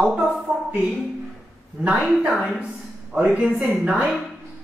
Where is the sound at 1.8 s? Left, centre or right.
Centre.